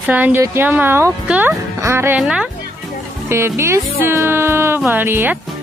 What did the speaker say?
Selanjutnya mau ke arena Baby Zoo. Mau lihat?